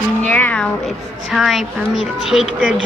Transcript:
Now it's time for me to take the